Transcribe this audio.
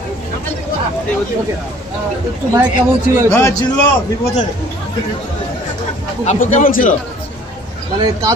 একটু ভাই কেমন ছিল? হ্যাঁ, ছিল বিপদে। আপু কেমন ছিল? মানে।